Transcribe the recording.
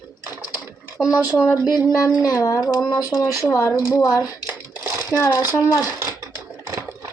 Ondan sonra bilmem ne var. Ondan sonra şu var, bu var. Ne ararsan var.